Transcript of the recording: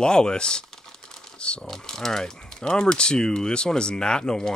Flawless. So, all right. Number 2. This one is not no